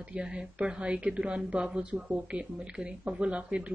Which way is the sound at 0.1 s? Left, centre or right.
Right.